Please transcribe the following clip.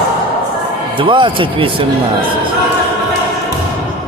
20-18.